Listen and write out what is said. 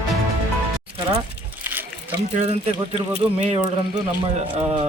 ನಮಸ್ಕಾರ. ತಮ್ಮ ತಿಳಿದಂತೆ ಗೊತ್ತಿರ್ಬೋದು, ಮೇ 7ರಂದು ನಮ್ಮ